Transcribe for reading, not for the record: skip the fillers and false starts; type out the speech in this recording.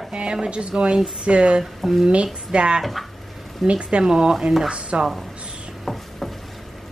And we're just going to mix them all in the sauce.